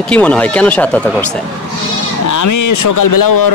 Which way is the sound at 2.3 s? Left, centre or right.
Left.